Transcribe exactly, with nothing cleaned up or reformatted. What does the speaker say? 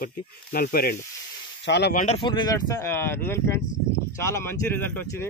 నలభై రెండు. చాలా wonderful results result friends, చాలా మంచి రిజల్ట్ వచ్చింది.